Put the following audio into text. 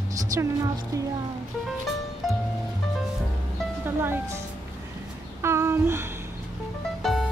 Just turning off the lights.